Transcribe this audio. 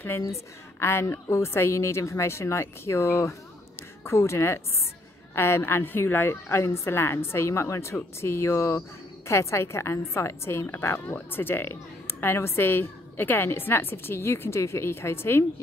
And also you need information like your coordinates and who owns the land. So you might want to talk to your caretaker and site team about what to do. And obviously, again, it's an activity you can do with your EcoTeam.